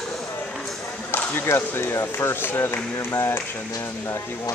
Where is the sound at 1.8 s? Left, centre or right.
Left.